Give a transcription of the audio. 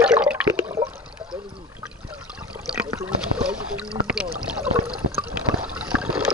Dat is niet. Dat is niet.